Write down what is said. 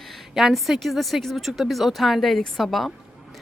Yani 8'de 8.30'da biz oteldeydik sabah.